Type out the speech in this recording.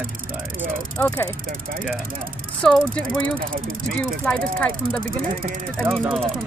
This kite. So, Okay. Yeah. So did you fly this kite from the beginning? I mean, was it from